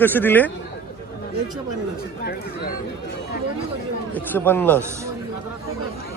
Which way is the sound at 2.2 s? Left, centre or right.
Left.